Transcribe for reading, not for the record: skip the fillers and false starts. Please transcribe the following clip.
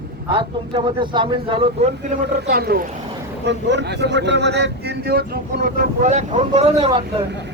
आज तुमच्यामध्ये सामील झालो. 2 किलोमीटर चाललो, पण 2 किलोमीटर मध्ये 3 दिवस झोपून होतो, गोळ्या खाऊन बरं नाही वाटलं.